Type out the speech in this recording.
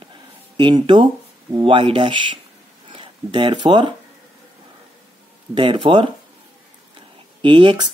into y dash. Therefore ax.